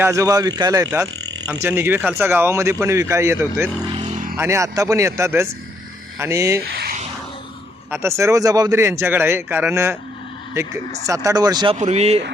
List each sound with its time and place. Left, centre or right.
0.0 s a man's voice: centre
3.9 s vehicle: right
4.4 s a man's voice: centre
7.9 s a man's voice: centre; by 12.2 s right